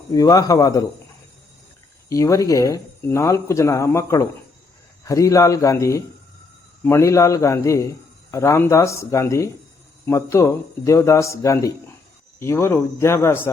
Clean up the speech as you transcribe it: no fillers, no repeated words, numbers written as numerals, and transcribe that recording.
ವಿವಾಹವಾದರು. ಇವರಿಗೆ ನಾಲ್ಕು ಜನ ಮಕ್ಕಳು: ಹರಿಲಾಲ್ ಗಾಂಧಿ, ಮಣಿಲಾಲ್ ಗಾಂಧಿ, ರಾಮದಾಸ್ ಗಾಂಧಿ ಮತ್ತು ದೇವದಾಸ್ ಗಾಂಧಿ. ಇವರು ವಿದ್ಯಾಭ್ಯಾಸ.